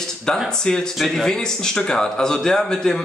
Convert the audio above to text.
Dann zählt, wer die wenigsten Stücke hat. Also der mit dem